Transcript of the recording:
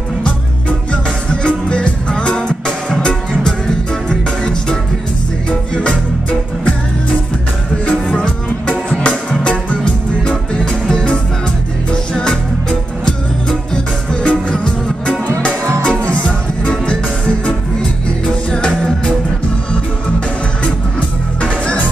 Oh, you're slipping up. You're burning every bridge that can save you. Past where we're from, and we're moving up in this foundation. Goodness will come. If you're solid in this creation.